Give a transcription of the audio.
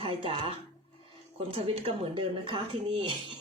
ไทยจ๋า คนสวิตก็เหมือนเดิมนะคะที่นี่